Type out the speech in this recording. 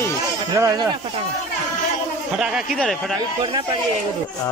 इधर इधर। फटाका किधर है? फटाका फोड़ना पड़ेगा।